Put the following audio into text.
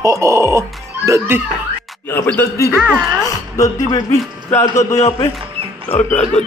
ओ ओ दद्दी, यहाँ पे दद्दी देखो, दद्दी बेबी प्यार कर दो यहाँ पे प्यार कर।